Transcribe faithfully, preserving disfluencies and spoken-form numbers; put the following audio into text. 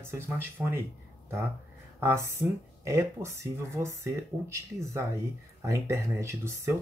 Do seu smartphone aí, tá? Assim é possível você utilizar aí a internet do seu